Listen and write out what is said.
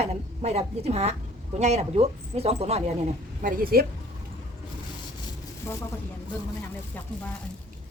นั่นไม่ได้25ตัวใหญ่น่ะบ่อยู่มีสองตัวน้อยเนี่ยไม่ได้20 บ่ก็เขียนเบิ่งว่ามันหยังแล้วอยากรู้ว่าอัน